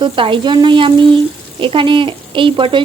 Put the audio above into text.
তো তাই জন্যই আমি এখানে এই পটল।